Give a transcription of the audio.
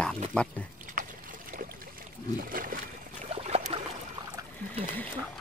Bắt này.